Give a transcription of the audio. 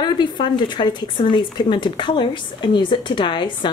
It would be fun to try to take some of these pigmented colors and use it to dye some.